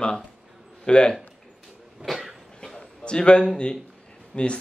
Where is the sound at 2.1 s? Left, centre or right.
Centre.